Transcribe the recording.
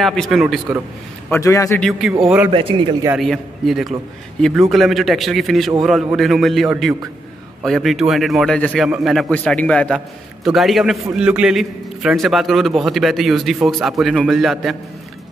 आप इस पर नोटिस करो। और जो यहाँ से ड्यूक की ओवरऑल बैचिंग निकल के आ रही है, ये देख लो, ये ब्लू कलर में जो टेक्सचर की फिनिश ओवरऑल वो देखने को मिल रही है। और ड्यूक और ये अपनी 200 मॉडल, जैसे कि मैंने आपको स्टार्टिंग में आया था। तो गाड़ी का आपने फुल लुक ले ली। फ्रंट से बात करो तो बहुत ही बेहतर यूएसडी फोक्स आपको देखने को मिल जाते हैं।